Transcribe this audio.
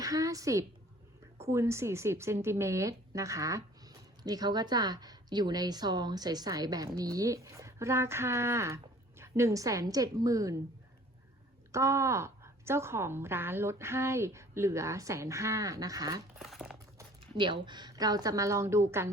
50 คูณ 40 เซนติเมตรนะคะ นี่เขาก็จะอยู่ในซองใส ๆ แบบนี้ ราคา 170,000 ก็เจ้าของร้านลดให้เหลือ150,000นะคะ เดี๋ยวเราจะมาลองดูกัน